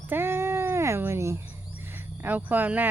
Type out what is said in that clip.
จ้ามื้อนี้ เอาความน่า